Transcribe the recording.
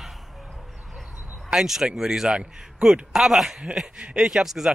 Einschränken, würde ich sagen. Gut, aber ich hab's gesagt.